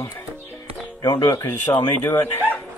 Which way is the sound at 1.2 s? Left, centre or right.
Left.